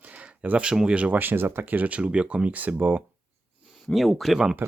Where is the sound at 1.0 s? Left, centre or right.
Right.